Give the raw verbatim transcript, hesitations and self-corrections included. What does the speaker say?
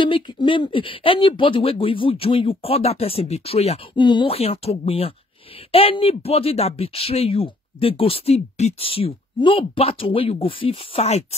Make, make anybody wey go even join you, call that person betrayer. Anybody that betray you, they go still beat you. No battle where you go feel fight.